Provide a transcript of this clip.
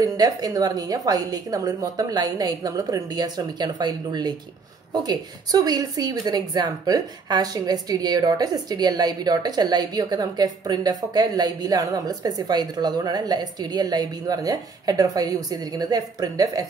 Print F എന്ന് പറഞ്ഞു കഴിഞ്ഞാൽ ഫയലിലേക്ക് നമ്മളൊരു മൊത്തം ലൈനായിട്ട് നമ്മൾ പ്രിന്റ് ചെയ്യാൻ ശ്രമിക്കുകയാണ് ഫയലിന്റെ ഉള്ളിലേക്ക്. Okay, so we'll see with an example. Hash stdio.h, stdlib.h, lib ഒക്കെ നമുക്ക് F print F ഒക്കെ LIBയിലാണ് നമ്മൾ സ്പെസിഫൈ ചെയ്തിട്ടുള്ളത്. അതുകൊണ്ടാണ് stdlib എന്ന് പറഞ്ഞ header file use ചെയ്തിരിക്കുന്നത്. F print F, F.